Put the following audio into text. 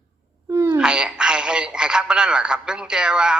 ให้คักปานนั้นล่ะครับ เพียงแต่ว่า